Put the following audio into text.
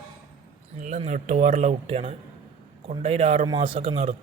നല്ല നീട്ടുവാറുള്ള കുട്ടിയാണ്. കൊണ്ടുപോയി 6 മാസമൊക്കെ.